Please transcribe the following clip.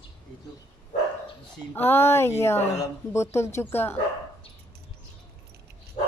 Itu besi empat kaki di dalam. Ya, betul juga.